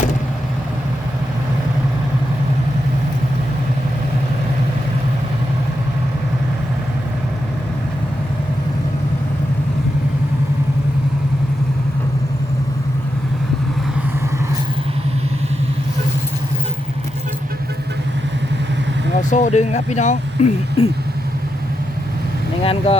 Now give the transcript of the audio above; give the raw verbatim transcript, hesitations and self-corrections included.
เอาโซ่ดึงครับพี่น้อง ไม่งั้นก็